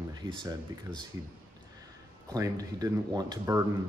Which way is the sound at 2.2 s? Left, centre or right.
Centre.